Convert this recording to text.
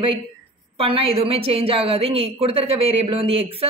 Divide பண்ணால் எதுவுமே change ஆகாது. இங்கே கொடுத்துருக்க வேரியபிள் வந்து எக்ஸ்.